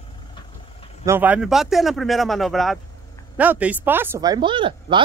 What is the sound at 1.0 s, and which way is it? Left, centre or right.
Speech, centre.